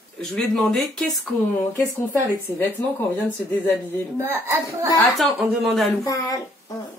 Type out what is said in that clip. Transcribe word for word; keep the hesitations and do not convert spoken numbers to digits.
Je voulais demander qu'est-ce qu'on qu'est-ce qu'on fait avec ces vêtements quand on vient de se déshabiller, Lou? Bah, après... Attends, on demande à Lou. Bah, on...